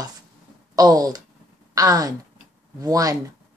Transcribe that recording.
Old, on, one.